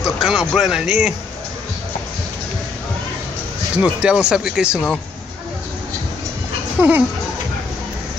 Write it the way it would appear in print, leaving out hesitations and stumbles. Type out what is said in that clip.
Tocando a Bruna ali. Nutella não sabe o que é isso não.